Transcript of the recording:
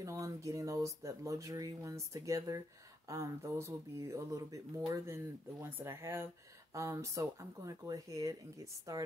On getting those that luxury ones together. Those will be a little bit more than the ones that I have. So I'm going to go ahead and get started.